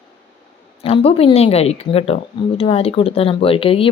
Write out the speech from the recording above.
അമ്പു പിന്നെയും കഴിക്കും കേട്ടോ. അമ്പുവിന് വാരി കൊടുത്താൽ അമ്പു കഴിക്കും. ഈ